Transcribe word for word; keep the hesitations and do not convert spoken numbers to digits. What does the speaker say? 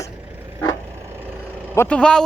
Bo tu wał.